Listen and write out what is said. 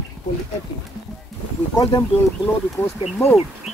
Polyethylene. We call them blow because the mode.